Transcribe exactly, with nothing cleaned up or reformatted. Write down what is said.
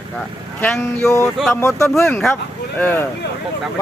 ก็แข่งอยู่ตำบลต้นพึ่งครับ เออ